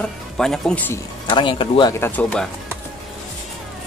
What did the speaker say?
banyak fungsi. Sekarang yang kedua kita coba.